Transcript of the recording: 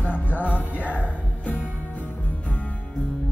Dog, yeah.